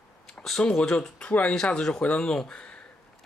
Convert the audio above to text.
生活就突然一下子就回到那种。